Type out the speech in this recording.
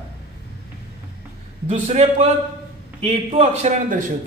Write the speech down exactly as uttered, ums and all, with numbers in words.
दुसरे पद ए टू अक्षराने दर्शवतो.